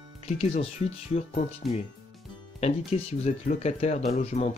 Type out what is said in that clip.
Cliquez ensuite sur Continuer. Indiquez si vous êtes locataire d'un logement.